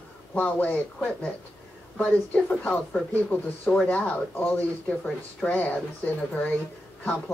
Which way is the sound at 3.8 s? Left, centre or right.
Centre.